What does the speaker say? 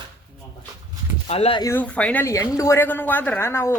ಅಲ್ಲ, ಇದು ಫೈನಲ್ ಎಂಡ್ವರೆಗೂ ಆದ್ರ ನಾವು.